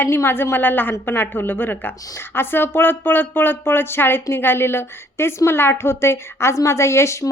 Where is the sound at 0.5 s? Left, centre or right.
Left.